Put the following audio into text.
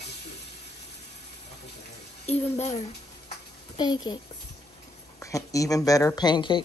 Even better. Pancakes. Even better pancakes.